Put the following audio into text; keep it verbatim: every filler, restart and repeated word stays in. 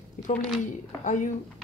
You probably, are you?